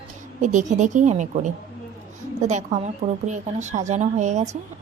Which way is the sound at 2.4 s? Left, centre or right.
Right.